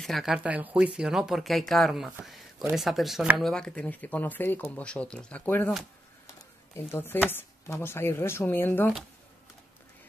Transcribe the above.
La carta del juicio, ¿no? Porque hay karma con esa persona nueva que tenéis que conocer y con vosotros, ¿de acuerdo? Entonces, vamos a ir resumiendo.